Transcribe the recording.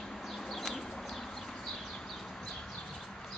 (no speech)